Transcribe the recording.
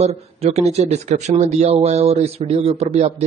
जो कि नीचे डिस्क्रिप्शन में दिया हुआ है और इस वीडियो के ऊपर भी आप देख।